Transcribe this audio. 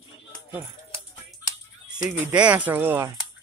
She be dancing, boy.